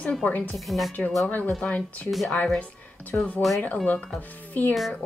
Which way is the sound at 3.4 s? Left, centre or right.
Centre.